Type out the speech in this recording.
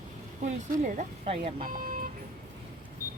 పులుసు లేదా ఫ్రై అన్నమాట.